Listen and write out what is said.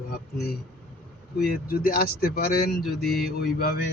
আপনি কুয়েত যদি আসতে পারেন, যদি ওইভাবে।